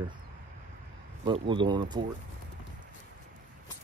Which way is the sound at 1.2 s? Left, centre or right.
Centre.